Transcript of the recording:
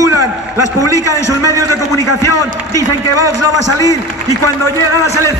Las publican en sus medios de comunicación, dicen que Vox no va a salir y cuando llegan las elecciones.